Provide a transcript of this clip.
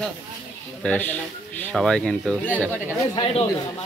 বেশ সবাই কিন্তু।